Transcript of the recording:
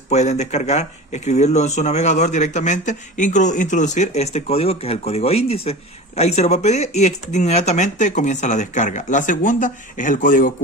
Pueden descargar, escribirlo en su navegador directamente, introducir este código que es el código índice. Ahí se lo va a pedir y inmediatamente comienza la descarga. La segunda es el código.